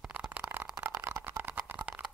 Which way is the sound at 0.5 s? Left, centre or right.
Right.